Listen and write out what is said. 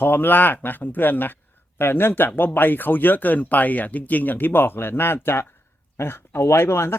ร้อมรากนะเพื่อนๆนะแต่เนื่องจากว่าใบเขาเยอะเกินไปอ่ะจริง ๆ อย่างที่บอกแหละน่าจะ เอาไว้ประมาณสัก